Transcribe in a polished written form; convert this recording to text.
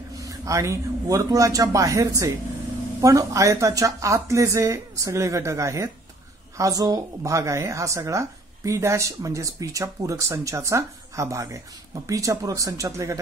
आणि वर्तुळाच्या बाहेरचे पण आयताच्या आतले जे सगळे घटक आहेत, हा जो भाग आहे हा सगळा पी डॅश म्हणजेच पीच्या पूरक संचाचा हा भाग आहे. मग पीच्या पूरक संचातले घटक.